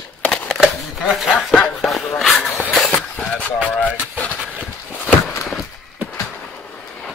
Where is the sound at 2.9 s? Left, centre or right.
Left.